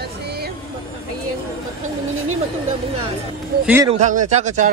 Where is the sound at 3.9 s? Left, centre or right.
Right.